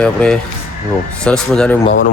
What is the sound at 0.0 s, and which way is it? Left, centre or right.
Speech, centre.